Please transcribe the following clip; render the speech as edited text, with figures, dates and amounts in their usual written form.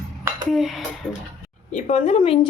Okay, இப்போ வந்து நம்ம இஞ்சி.